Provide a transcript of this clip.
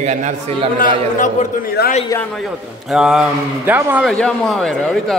Ganarse la medalla. Una oportunidad y ya no hay otra. Ya vamos a ver, ya vamos a ver. Ahorita.